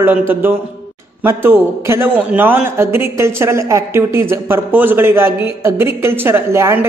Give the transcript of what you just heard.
ಮತ್ತು ಕೆಲವು ನಾನ್ agricultural activities ಪರ್ಪೋಸ್ಗಳಿಗಾಗಿ agriculture land.